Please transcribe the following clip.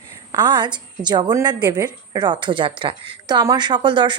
আজ জগন্নাথ দেবের রথযাত্রা। তো আমার সকল দর্শক।